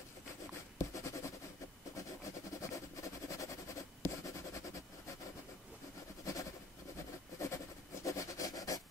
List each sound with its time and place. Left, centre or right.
0.7 s writing: left
2.6 s vehicle: left
4.0 s writing: left
7.3 s a sound: left